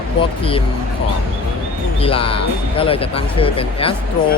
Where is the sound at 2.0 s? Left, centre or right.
Centre.